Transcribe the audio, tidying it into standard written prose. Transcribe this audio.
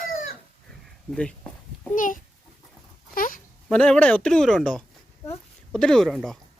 എന്തേ മോനെ, എവിടെ? ഒത്തിരി ദൂരമുണ്ടോ? ഒത്തിരി ദൂരമുണ്ടോ?